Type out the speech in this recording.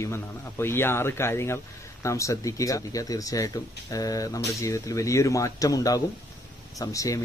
ചെയ്യുമെന്നാണ്. അപ്പോൾ ഈ 6 കാര്യങ്ങൾ നാം ശ്രദ്ധിക്കുക. തീർച്ചയായിട്ടും നമ്മുടെ ജീവിതത്തിൽ വലിയൊരു മാറ്റമുണ്ടാകും, സംശയം.